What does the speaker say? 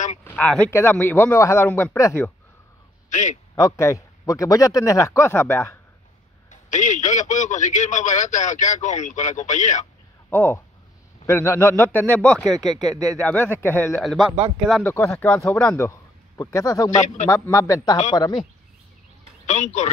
Así quedamos. Y vos me vas a dar un buen precio. Sí. Ok, porque voy a tener las cosas, vea. Sí, yo las puedo conseguir más baratas acá con la compañía. Oh, pero no tenés vos que a veces que van quedando cosas que van sobrando. Porque esas son más ventajas para mí. Son correctas.